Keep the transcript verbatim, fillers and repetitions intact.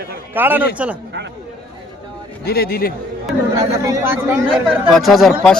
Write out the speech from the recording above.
काढा नोट, चला. दिले दिले. पाच हजार पाचशे.